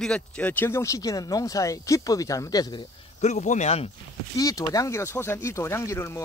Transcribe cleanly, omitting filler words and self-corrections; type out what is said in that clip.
우리가 적용시키는 농사의 기법이 잘못돼서 그래요. 그리고 보면 이 도장지가 솟은 이 도장지를 뭐.